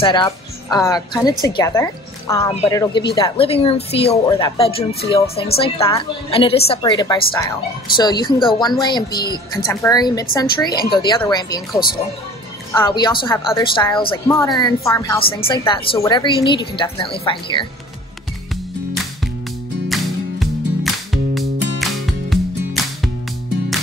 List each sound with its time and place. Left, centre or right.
0.0 s a woman's voice: centre
19.9 s music: centre